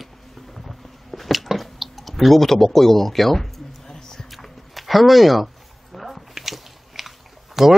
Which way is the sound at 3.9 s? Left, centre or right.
Centre.